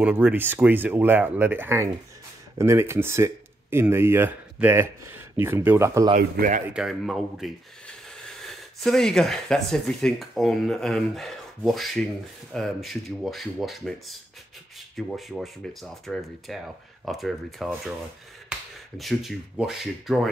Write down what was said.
Want to really squeeze it all out and let it hang, and then it can sit in the there. You can build up a load without it going mouldy. So there you go. That's everything on washing. Should you wash your wash mitts? Should you wash your wash mitts after every towel, after every car dry? And should you wash your drying